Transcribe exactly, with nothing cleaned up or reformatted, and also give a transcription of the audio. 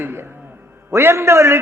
உயர்ந்தவர்களுக்கு.